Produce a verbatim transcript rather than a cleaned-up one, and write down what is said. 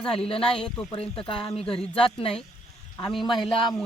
झालेलं नाही तोपर्यंत काय आम्ही घरी जात नाही. आम्ही महिला.